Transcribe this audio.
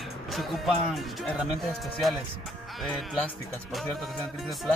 Se ocupan herramientas especiales, plásticas, por cierto, que sean de plástico.